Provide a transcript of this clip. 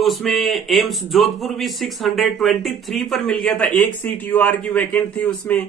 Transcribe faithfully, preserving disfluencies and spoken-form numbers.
उसमें एम्स जोधपुर भी छह सौ तेईस पर मिल गया था, एक seat you are की वैकेंट थी उसमें।